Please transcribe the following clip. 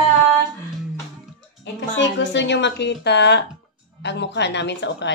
Eh kasi gusto nyo makita ang mukha namin sa Okada.